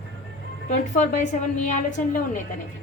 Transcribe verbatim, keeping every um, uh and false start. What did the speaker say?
Twenty four by seven మీ ఆలోచనలో ఉన్నాయి తనకి.